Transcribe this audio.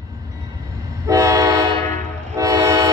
(no speech)